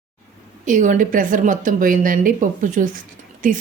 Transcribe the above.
ఇదిగోండి, ప్రెషర్ మొత్తం పోయిందండి. పప్పు చూసి.